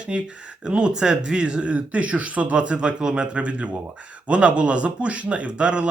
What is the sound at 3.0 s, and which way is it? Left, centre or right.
Speech, right.